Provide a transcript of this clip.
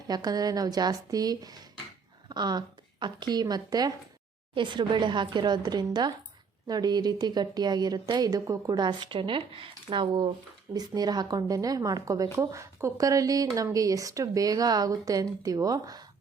ಯಾಕಂದರೆ ನಾವು ಜಾಸ್ತಿ ಅಕ್ಕಿ ಮತ್ತು ಹೆಸರುಬೇಳೆ ಹಾಕಿರೋದ್ರಿಂದ ನೋಡಿ ಈ ರೀತಿ ಗಟ್ಟಿಯಾಗಿರುತ್ತೆ. ಇದಕ್ಕೂ ಕೂಡ ಅಷ್ಟೇ ನಾವು ಬಿಸಿನೀರು ಹಾಕ್ಕೊಂಡೇ ಮಾಡ್ಕೋಬೇಕು. ಕುಕ್ಕರಲ್ಲಿ ನಮಗೆ ಎಷ್ಟು ಬೇಗ ಆಗುತ್ತೆ ಅಂತೀವೋ.